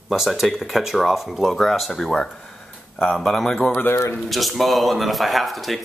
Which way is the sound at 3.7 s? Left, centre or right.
Left.